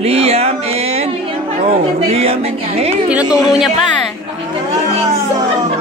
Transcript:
Liam and Hailey. Tinuturo niya pa.